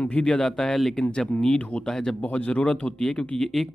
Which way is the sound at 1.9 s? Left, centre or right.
Left.